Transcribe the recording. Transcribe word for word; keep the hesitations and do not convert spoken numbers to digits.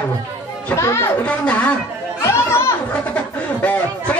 Siyempre, ikaw, ikaw na. Oh, sige.